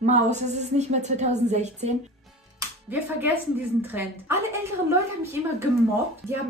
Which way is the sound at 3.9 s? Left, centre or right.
Centre.